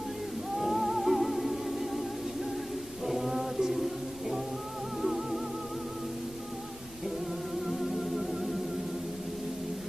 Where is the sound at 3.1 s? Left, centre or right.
Centre.